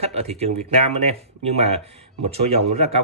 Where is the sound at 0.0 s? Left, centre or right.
Centre.